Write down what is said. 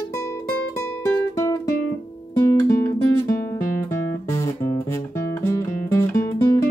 (no speech)